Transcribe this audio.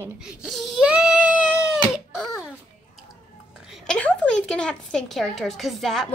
Yay! Ugh. And hopefully it's going to have the same characters, because that